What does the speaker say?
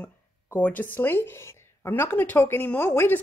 Gorgeously. I'm not going to talk anymore. We're just